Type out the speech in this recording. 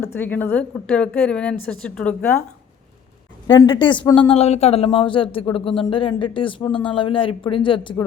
എടുത്തിരിക്കുന്നത്. കുട്ടികൾക്ക് എരിവിനനുസരിച്ച് ഇട്ട് കൊടുക്കുക. 2 ടീസ്പൂൺ എന്ന അളവിൽ കടലമാവ് ചേർത്തി കൊടുക്കുന്നുണ്ട്. 2 ടീസ്പൂൺ എന്ന അളവിൽ അരിപ്പൊടിയും ചേർത്തി.